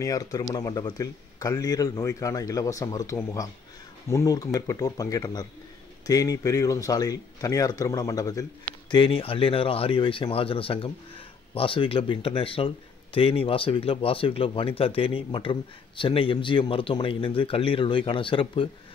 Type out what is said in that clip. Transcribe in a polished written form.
தனியார் திருமண மண்டபத்தில் கல்லீரல் நோய்க்கான இலவச மருத்துவ முகாம் 300க்கும் மேற்பட்டோர் பங்கேற்றனர். தேனி பெரியகுளம் சாலையில் தனியார் திருமண மண்டபத்தில் தேனி அல்லிநகரம் ஆரிய வைசிய மகாஜன சங்கம், Vasavi club international, Theni Vasavi club, Vasavi club Vanitha Theni மற்றும் சென்னை எம்ஜிஎம் மருத்துவமனை இணைந்து கல்லீரல் நோய்க்கான சிறப்பு.